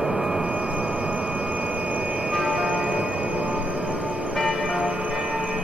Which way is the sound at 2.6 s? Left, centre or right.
Right.